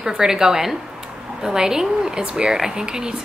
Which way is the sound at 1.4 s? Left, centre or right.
Centre.